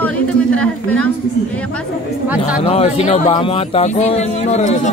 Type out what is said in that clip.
Ahorita mientras esperamos que ella pase. No, si nos vamos a tacos, no regresamos.